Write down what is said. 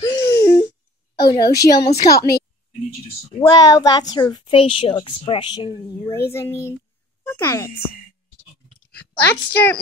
Oh no, she almost caught me. Well, that's her facial expression anyways. I mean, look at it. Let's start.